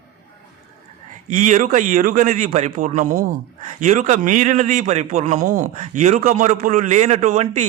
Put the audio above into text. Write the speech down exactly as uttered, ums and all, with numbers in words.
ఈ ఎరుక ఎరుగనిది పరిపూర్ణము, ఎరుక మీరినది పరిపూర్ణము, ఎరుక మరుపులు లేనటువంటి.